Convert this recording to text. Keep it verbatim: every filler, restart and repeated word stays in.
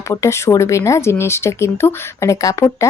কাপড়টা সরবে না, জিনিসটা কিন্তু মানে কাপড়টা।